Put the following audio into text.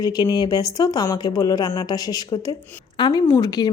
নিয়ে ব্যস্ত, তো আমাকে বললো রান্নাটা শেষ করতে। আমি মুরগির।